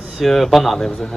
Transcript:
Банани взагалі?